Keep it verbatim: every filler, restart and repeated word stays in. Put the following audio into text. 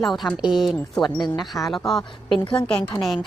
เราทำเองส่วนหนึ่งนะคะ แล้วก็เป็นเครื่องแกงพะแนง